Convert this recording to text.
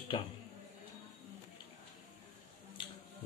System.